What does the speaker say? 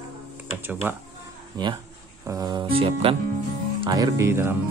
Kita coba ya, siapkan air di dalam.